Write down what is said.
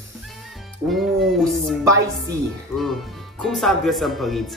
Spicy! Cum să adresăm părinții?